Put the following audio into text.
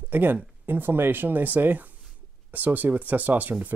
Again, inflammation, they say, associated with testosterone deficiency.